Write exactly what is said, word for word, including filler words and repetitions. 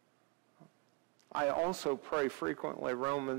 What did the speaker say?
I also pray frequently Romans.